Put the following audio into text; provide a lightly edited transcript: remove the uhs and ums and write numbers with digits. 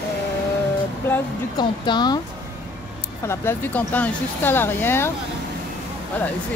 Place du Cantin. Enfin, la place du Cantin est juste à l'arrière. Voilà, je vais